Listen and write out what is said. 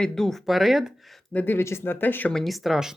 Йду вперед, не дивлячись на те, що мені страшно.